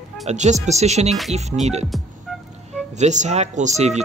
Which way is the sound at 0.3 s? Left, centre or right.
Right.